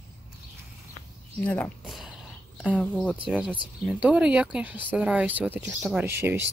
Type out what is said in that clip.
Ну да. Вот, завязываются помидоры. Я, конечно, стараюсь вот этих товарищей вести.